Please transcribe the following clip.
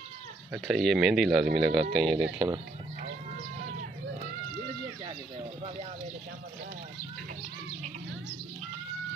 अच्छा, ये मेहंदी लाजमी लगाते हैं, ये देखें ना।